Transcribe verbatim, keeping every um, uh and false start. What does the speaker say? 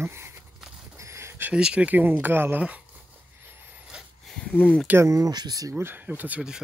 Și aici cred că e un gala. Nu, chiar nu știu sigur. Ia uitați-vă diferența.